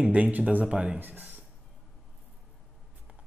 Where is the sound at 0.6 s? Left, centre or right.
Centre.